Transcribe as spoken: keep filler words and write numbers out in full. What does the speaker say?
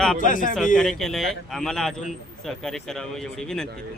आपण सहकार्य केलंय, आम्हाला अजून सहकार्य करावं एवढी विनंती.